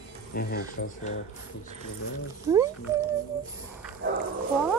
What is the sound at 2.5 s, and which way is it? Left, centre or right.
Speech, centre.